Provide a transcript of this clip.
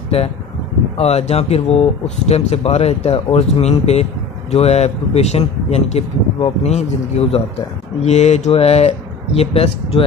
है, जहाँ फिर वो उस स्टेम से बाहर आता है और ज़मीन पे जो है प्यूपेशन यानी कि वो अपनी ज़िंदगी गुजारता है। ये जो है ये पेस्ट जो है।